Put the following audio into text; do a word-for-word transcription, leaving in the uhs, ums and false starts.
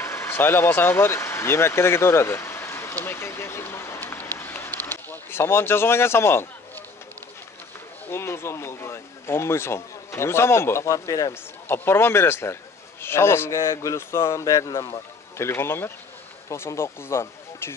Saylab olsangizlar yemekka da ketaveradi. Somon necha so'm ekan somon? o'n ming so'm bo'ldi. o'n ming so'm. Nima somon bu? Aparib beramiz. Olib borman berasizlar. Shalos. Alanga, Guliston baridan bor. Telefon nomer? to'qson to'qqizdan.